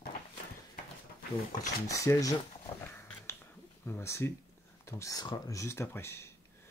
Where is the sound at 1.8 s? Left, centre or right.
Centre.